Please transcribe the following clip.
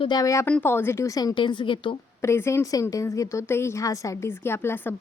तो त्यावेळी आपण पॉझिटिव्ह सेंटेन्स घेतो, प्रेझेंट सेंटेन्स घेतो, ते ह्यासाठीच की आपला.